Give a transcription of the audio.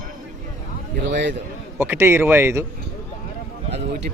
25. 1.25. అది ఒకటి.